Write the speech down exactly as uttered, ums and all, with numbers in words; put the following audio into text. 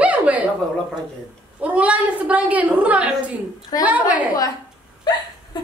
Wewe. Laba la prank. War wallahi nafta prank-een runaa cabtiin. Reer prank waay.